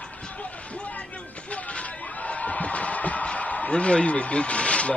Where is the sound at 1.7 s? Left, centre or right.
Left.